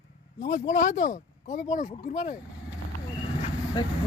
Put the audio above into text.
নামাজ পড়া হয় তো? কবে পড়ো? শুক্রবারে?